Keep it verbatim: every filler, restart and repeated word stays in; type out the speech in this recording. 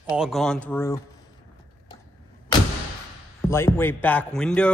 All gone through. Lightweight back window.